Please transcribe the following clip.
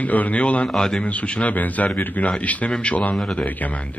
Örneği olan Adem'in suçuna benzer bir günah işlememiş olanlara da egemendi.